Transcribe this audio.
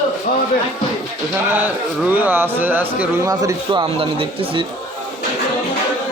এখানে রুই আছে। আজকে রুই মাছের একটু আমদানি দেখতেছি।